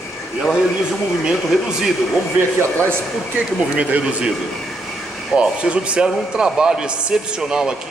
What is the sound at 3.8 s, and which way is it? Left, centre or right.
Speech, centre.